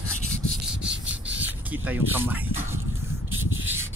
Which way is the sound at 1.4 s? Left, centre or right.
Centre.